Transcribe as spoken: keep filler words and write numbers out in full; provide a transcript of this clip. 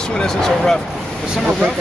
This one isn't so rough, but some are rough.